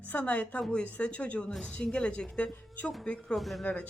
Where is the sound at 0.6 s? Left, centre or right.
Centre.